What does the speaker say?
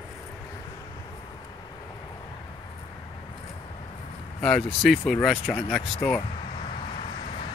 There's a seafood restaurant next door.